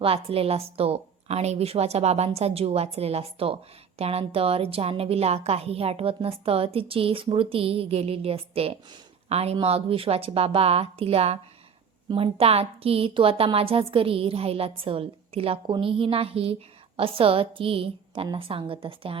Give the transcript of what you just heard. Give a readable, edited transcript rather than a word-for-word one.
वाचलेला असतो आणि विश्वाच्या बाबांचा जीव वाचलेला असतो. त्यानंतर जान्हवीला काहीही आठवत नसतं, तिची स्मृती गेलेली असते. आणि मग विश्वाचे बाबा तिला म्हणतात की तू आता माझ्याच घरी राहायला चल, तिला कोणीही नाही असं ती त्यांना सांगत असते.